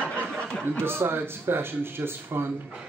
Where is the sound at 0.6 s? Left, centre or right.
Right.